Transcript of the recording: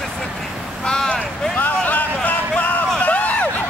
Mississippi. 5. 5, 5, 5, 5.